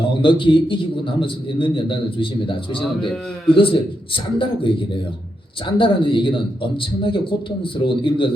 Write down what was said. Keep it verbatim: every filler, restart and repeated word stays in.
넉넉히 이기고 남을 수 있는 연단을 주십니다. 주시는데 이것을 짠다라고 얘기를 해요. 짠다라는 얘기는 엄청나게 고통스러운 이런 것을.